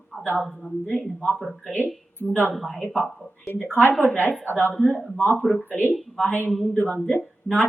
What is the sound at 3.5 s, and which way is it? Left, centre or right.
A woman's voice, left.